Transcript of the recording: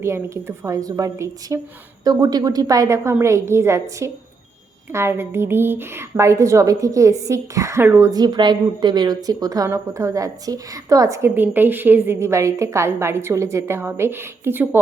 দিয়ে আমি কিন্তু ভয়েস ওভার দিচ্ছি। তো গুটি গুটি পায়ে দেখো আমরা এগিয়ে যাচ্ছি। আর দিদি বাড়িতে যবে থেকে এসছি রোজই প্রায় ঘুরতে বেরোচ্ছি, কোথাও না কোথাও যাচ্ছি। তো আজকের দিনটাই শেষ দিদি বাড়িতে, কাল বাড়ি চলে যেতে হবে। কিছু।